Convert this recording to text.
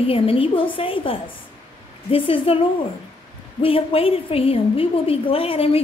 Him, and he will save us. This is the Lord. We have waited for him. We will be glad and